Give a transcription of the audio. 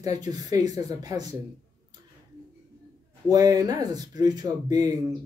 That you face as a person. Wena as a spiritual being.